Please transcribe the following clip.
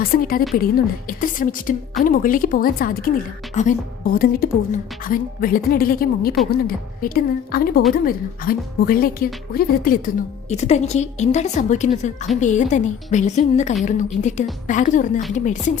ശ്വാസം കിട്ടാതെ പിടിയുന്നുണ്ട്. എത്ര ശ്രമിച്ചിട്ടും അവന് മുകളിലേക്ക് പോകാൻ സാധിക്കുന്നില്ല. അവൻ ബോധം കെട്ട് പോകുന്നു. അവൻ വെള്ളത്തിനടിയിലേക്ക് മുങ്ങി പോകുന്നുണ്ട്. പെട്ടെന്ന് അവന് ബോധം വരുന്നു. അവൻ മുകളിലേക്ക് ഒരു വിധത്തിലെത്തുന്നു. ഇത് തനിക്ക് എന്താണ് സംഭവിക്കുന്നത്? അവൻ വേഗം തന്നെ വെള്ളത്തിൽ നിന്ന് കയറുന്നു. എന്നിട്ട് ബാഗ് തുറന്ന് അവന്റെ മെഡിസിൻസ്